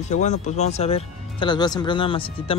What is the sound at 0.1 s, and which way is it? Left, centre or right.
Speech, centre.